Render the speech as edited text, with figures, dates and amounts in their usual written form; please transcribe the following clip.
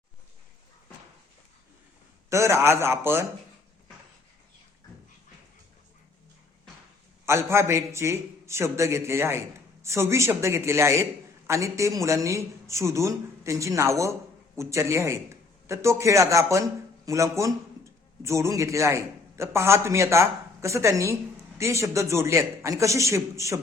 तर आज आपण अल्फाबेटचे शब्द घेतलेले आहेत, 26 शब्द घेतलेले आहेत आणि ते मुलांनी शोधून त्यांची नावं उच्चारली आहेत. तर तो खेळ आता आपण मुलांकडून जोडून घेतलेला आहे. तर पहा तुम्ही आता कसं त्यांनी ते शब्द जोडले आहेत आणि कसे शब्द.